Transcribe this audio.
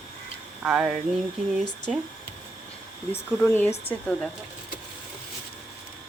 আর নিমকি নিয়ে এসছে, বিস্কুটও নিয়ে এসছে। তো দেখো।